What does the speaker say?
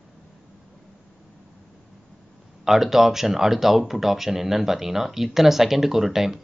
அடுத்த output option என்னன்னு பார்த்தீங்கன்னா, இத்தனை செகண்டுக்கு ஒரு டைம்.